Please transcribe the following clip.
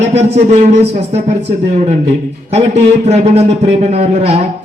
బలపరిచే దేవుడు, స్వస్థపరిచే దేవుడు అండి. కాబట్టి ప్రభునందు ప్రియమైన వారులారా,